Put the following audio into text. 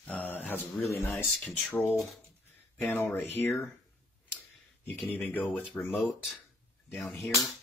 It has a really nice control panel right here. You can even go with remote down here.